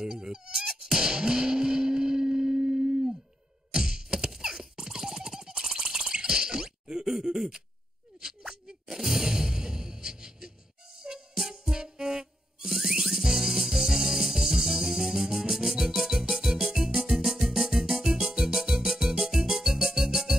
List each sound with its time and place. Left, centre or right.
0.0 s music: centre
7.1 s groan: centre
8.2 s a sound: centre
11.0 s music: centre